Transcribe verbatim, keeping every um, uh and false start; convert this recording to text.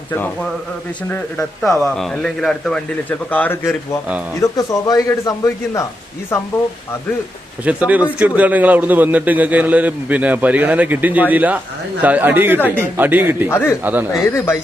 ചിലപ്പോ patient death ആവാം, അല്ലെങ്കിൽ അടുത്ത വണ്ടിയിൽ ചിലപ്പോ കാറ് കയറി പോവാം. ഇതൊക്കെ സ്വാഭാവികമായിട്ട് സംഭവിക്കുന്ന ഈ സംഭവം അത്. പക്ഷെ ഇത്രയും റിസ്ക് എടുത്താണ് നിങ്ങൾ അവിടുന്ന് വന്നിട്ട് നിങ്ങൾക്ക് അതിനുള്ളൊരു പിന്നെ പരിഗണന കിട്ടുകയും ചെയ്തില്ല, ച- അടിയും കിട്ടി, അടിയും കിട്ടി. അത് അതാണ്. ഏത്.